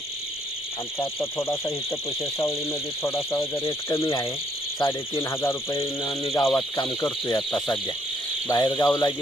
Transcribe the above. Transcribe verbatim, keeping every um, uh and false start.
आमचा आता थोडासा इथं पुसेसावळीमध्ये थोडासा रेट कमी आहे. साडेतीन हजार रुपये मी गावात काम करतोय आता सध्या. बाहेर गावला.